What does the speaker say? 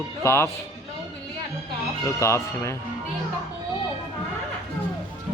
กอล์ฟ ลูกบิลเลียดลูกกอล์ฟ ลูกกอล์ฟใช่ไหม ตีนตะปูป๊า